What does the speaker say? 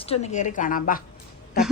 Just ഒന്ന് കയറി കാണാം ബാ.